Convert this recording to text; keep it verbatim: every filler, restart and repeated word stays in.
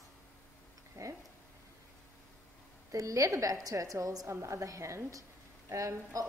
Okay. The leatherback turtles, on the other hand, um, are